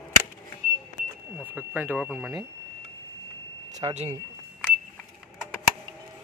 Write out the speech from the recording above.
இந்த ப்ளக் பாயிண்ட்டை ஓப்பன் பண்ணி சார்ஜிங்.